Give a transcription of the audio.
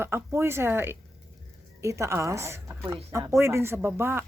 Apoy sa itaas, Apoy sa apoy din sa baba.